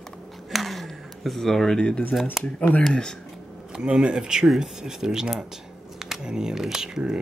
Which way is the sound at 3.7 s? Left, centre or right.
Centre.